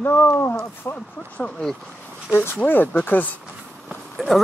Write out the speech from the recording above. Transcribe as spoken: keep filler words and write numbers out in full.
No, unfortunately, it's weird because.